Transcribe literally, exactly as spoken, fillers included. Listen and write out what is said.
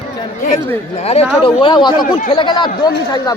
আরে ছোট, ওরা অতক্ষণ খেলে খেলে আর দম নি থাকবে।